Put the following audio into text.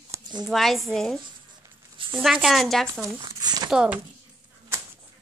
20. Знака на Джаксън. Второ.